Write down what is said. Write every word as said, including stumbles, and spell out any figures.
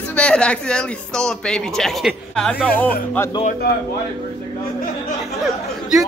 This man accidentally stole a baby jacket. I thought, oh, I, no, I thought I bought it for a second. I was like, You